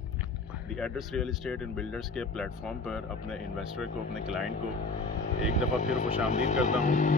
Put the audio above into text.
The Address Real Estate and Builders के platform पर अपने इन्वेस्टर को, अपने क्लाइंट को एक दफ़ा फिर खुश आमदीद करता हूँ।